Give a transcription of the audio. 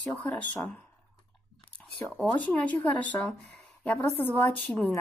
Все хорошо. Все очень-очень хорошо. Я просто звала Чимина.